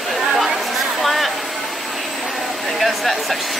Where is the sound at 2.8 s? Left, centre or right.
Centre.